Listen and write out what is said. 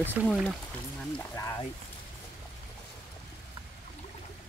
Số 10 nè. Chúng anh đại lợi.